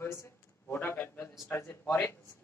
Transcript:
হয়েছে। Board of advance স্টাডিজের পরে।